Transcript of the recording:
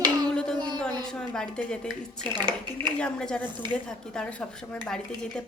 দিনগুলোতেও কিন্তু অনেক সময় বাড়িতে যেতে ইচ্ছে করে, কিন্তু এই যে আমরা যারা দূরে থাকি তারা সবসময় বাড়িতে যেতে।